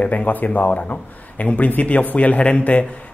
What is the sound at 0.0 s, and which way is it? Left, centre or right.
Speech, left.